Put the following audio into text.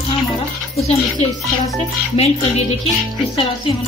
था हमारा, उसे हम इसे इस तरह से मेल्ट कर लिए। देखिए इस तरह से होना।